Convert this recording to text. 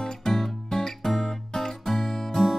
(no speech)